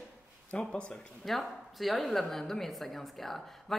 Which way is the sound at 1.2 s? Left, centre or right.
Centre.